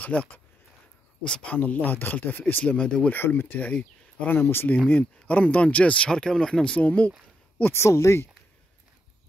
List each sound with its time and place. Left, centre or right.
0.0 s speech: left
2.6 s speech: centre
3.1 s speech: left
3.5 s speech: left
4.3 s speech: left
4.8 s speech: left
6.8 s speech: left
7.7 s speech: left